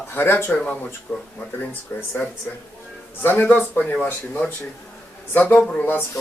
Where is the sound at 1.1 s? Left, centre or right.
Left.